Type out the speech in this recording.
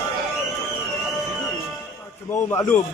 كما هو معلوم.